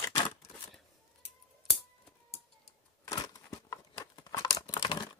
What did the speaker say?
(no speech)